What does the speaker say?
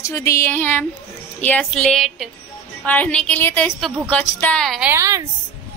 छू दिए हैं या स्लेट पढ़ने के लिए, तो इस पे भुकचता है अयांश।